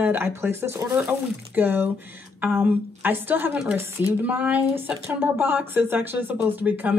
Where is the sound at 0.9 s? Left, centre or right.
Centre.